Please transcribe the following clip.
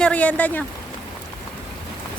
Merienda nyo.